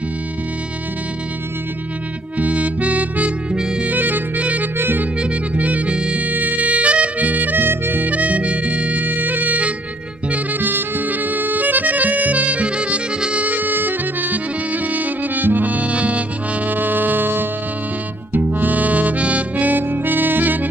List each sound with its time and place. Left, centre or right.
2.3 s music: right
3.5 s music: centre
3.8 s music: right
4.7 s music: right
5.2 s music: right
16.7 s music: right